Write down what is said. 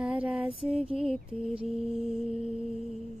नाराज़गी तेरी।